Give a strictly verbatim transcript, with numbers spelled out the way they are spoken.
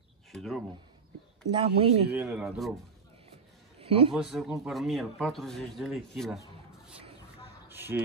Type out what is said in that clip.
Și drumul. Da, mâine. Și ele la drum. Am fost să cumpăr miel, patruzeci de lei kila. Și